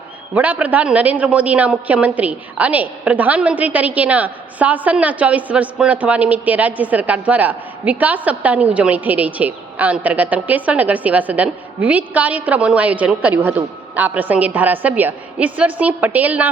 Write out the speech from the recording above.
વડાપ્રધાન નરેન્દ્ર મોદીના મુખ્યમંત્રી અને પ્રધાનમંત્રી તરીકેના શાસનના 24 વર્ષ પૂર્ણ થવા નિમિત્તે રાજ્ય સરકાર દ્વારા વિકાસ સપ્તાહની ઉજવણી થઈ રહી છે. આ અંતર્ગત અંકલેશ્વર નગર સેવા સદન વિવિધ કાર્યક્રમોનું આયોજન કર્યું હતું. આ પ્રસંગે ધારાસભ્ય ઈશ્વરસિંહ પટેલના